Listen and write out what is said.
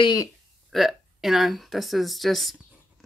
That, you know, this is just